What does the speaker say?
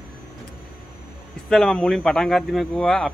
ඉස්සෙල්ලා මම මුලින් පටන් ගද්දිම කිව්වා.